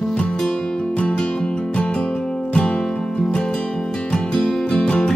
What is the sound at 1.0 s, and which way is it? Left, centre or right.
Music, left.